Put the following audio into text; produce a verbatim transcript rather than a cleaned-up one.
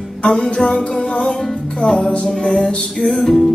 I'm drunk alone because I miss you.